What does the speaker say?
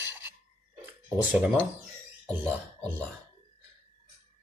بصوا يا جماعة، الله الله.